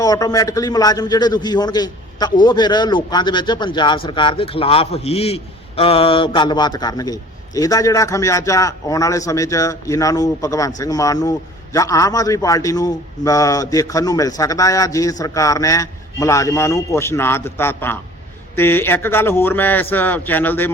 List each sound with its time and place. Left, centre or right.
0.0 s a man's voice: centre